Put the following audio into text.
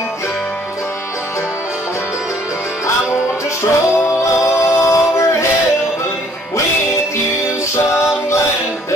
You. I want to stroll over heaven with you some glad.